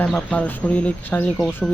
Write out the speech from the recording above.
আপনার শারীরিক অসুবিধা।